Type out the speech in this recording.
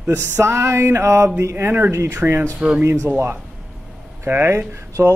The sign of the energy transfer means a lot. Okay? So a